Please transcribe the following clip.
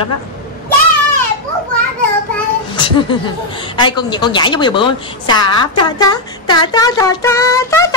Lắm đó. Ê, con nhảy giống như bữa sạp ta ta ta ta ta ta ta.